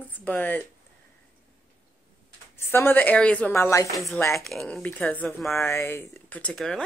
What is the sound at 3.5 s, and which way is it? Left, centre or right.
Speech, left.